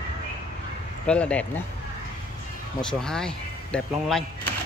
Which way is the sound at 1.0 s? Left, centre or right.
Centre.